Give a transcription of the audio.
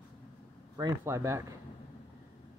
Rain flyback.